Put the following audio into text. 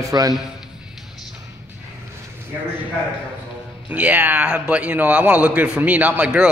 Friend. Yeah, but you know, I want to look good for me, not my girl.